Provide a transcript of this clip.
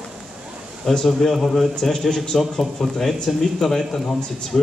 Also wir haben zuerst eh schon gesagt gehabt, von 13 Mitarbeitern haben sie 12.